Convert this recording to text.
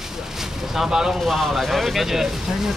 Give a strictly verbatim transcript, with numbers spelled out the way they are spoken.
三百拢有啊，来头前一个。